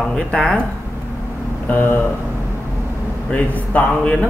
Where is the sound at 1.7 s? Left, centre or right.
Left.